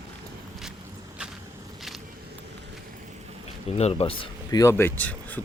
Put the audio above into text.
இன்னொரு bus pure beach.